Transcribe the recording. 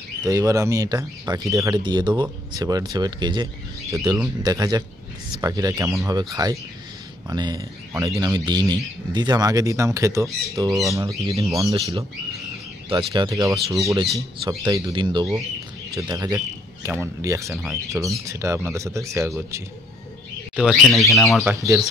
তো এবার আমি এটা পাখিদের ঘাটে দিয়ে দেবো সেপারেট সেপারেট কেজে। তো চলুন দেখা যাক পাখিরা কেমনভাবে খায়। মানে অনেকদিন আমি দিইনি, দিতাম আগে দিতাম খেত, তো আমার কিছুদিন বন্ধ ছিল। তো আজকে থেকে আবার শুরু করেছি, সপ্তাহে দুদিন দেবো। তো দেখা যাক কেমন রিয়াকশান হয়, চলুন সেটা আপনাদের সাথে শেয়ার করছি। দেখতে পাচ্ছেন এইখানে আমার পাখিদের।